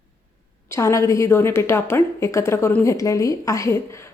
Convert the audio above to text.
छान अगदी ही दोन्ही पिठं आपण एकत्र करून घेतलेली आहेत.